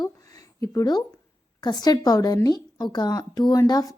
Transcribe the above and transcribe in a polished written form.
ఇప్పుడు కస్టర్డ్ పౌడర్ని ఒక 2.5.